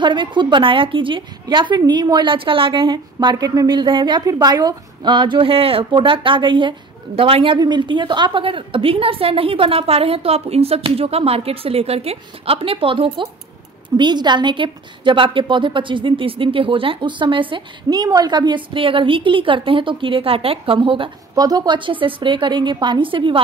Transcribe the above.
घर में खुद बनाया कीजिए, या फिर नीम ऑयल आजकल आ गए हैं मार्केट में मिल रहे हैं, या फिर बायो जो है प्रोडक्ट आ गई है, दवाइयाँ भी मिलती हैं। तो आप अगर बिगनर्स हैं, नहीं बना पा रहे हैं, तो आप इन सब चीज़ों का मार्केट से लेकर के अपने पौधों को बीज डालने के, जब आपके पौधे 25 दिन 30 दिन के हो जाएं, उस समय से नीम ऑयल का भी स्प्रे अगर वीकली करते हैं तो कीड़े का अटैक कम होगा। पौधों को अच्छे से स्प्रे करेंगे, पानी से भी।